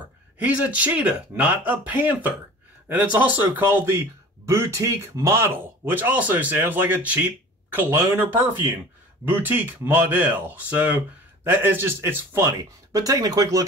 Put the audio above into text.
He's a cheetah, not a panther. And it's also called the Boutique Model, which also sounds like a cheap cologne or perfume. Boutique Model. So that is just, it's funny. But taking a quick look